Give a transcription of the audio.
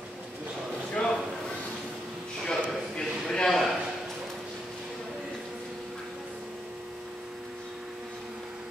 Четко, спину прямо.